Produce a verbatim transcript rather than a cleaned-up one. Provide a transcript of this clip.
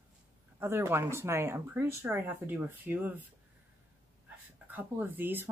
Other one tonight. I'm pretty sure I have to do a few of, a couple of these